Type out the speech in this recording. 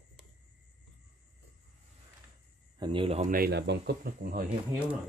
Hình như là hôm nay là bông cúc nó cũng hơi héo héo rồi.